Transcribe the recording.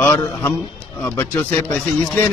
और हम बच्चों से पैसे इसलिए।